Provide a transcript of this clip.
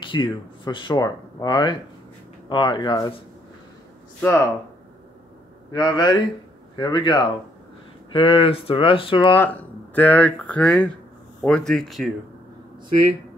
DQ for short, alright? Alright, guys. So, you guys ready? Here we go. Here's the restaurant, Dairy Queen, or DQ. See?